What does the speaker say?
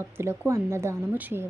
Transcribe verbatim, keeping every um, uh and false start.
భక్తులకు అన్నదానము చేయ.